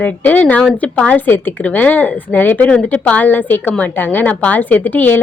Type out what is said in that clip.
நான் வந்துட்டு பால் சேர்த்துக்கிருவேன். நிறைய பேர் வந்துட்டு பால்லாம் சேர்க்க மாட்டாங்க. நான் பால் சேர்த்துட்டு.